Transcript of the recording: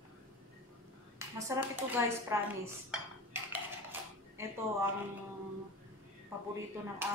Masarap ito guys, promise. Ito ang paborito ng